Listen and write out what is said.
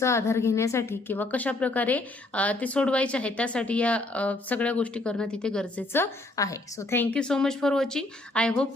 आधार घेण्यासाठी किंवा कशा प्रकारे ते सोडवायचे आहे, त्यासाठी या सगळ्या गोष्टी करणं तिथे गरजेचं आहे. So thank you so much for watching. I hope.